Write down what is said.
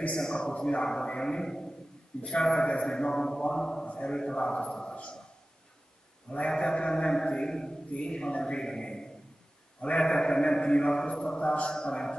Készen kapott világban élni, mint felfedezni magunkban az erőt a változtatásra. A lehetetlen nem tény, hanem vélemény. A lehetetlen nem kinyilatkoztatás, hanem